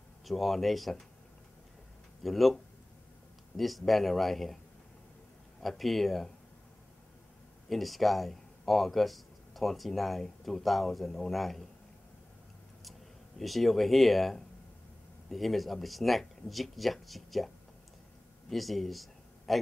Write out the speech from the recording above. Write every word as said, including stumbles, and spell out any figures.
To all nations. You look, this banner right here appear in the sky August twenty-ninth, two thousand nine. You see over here the image of the snake, zig zag, zig zag. This is.